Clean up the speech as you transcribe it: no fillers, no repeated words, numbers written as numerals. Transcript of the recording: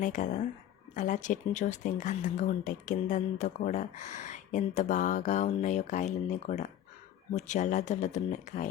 కదా, అలా చెట్టుని చూస్తే ఇంకా అందంగా ఉంటాయి. కిందంతా కూడా ఎంత బాగా ఉన్నాయో కాయలన్నీ కూడా ముత్యాలా దొల్లుతున్నాయి కాయలు.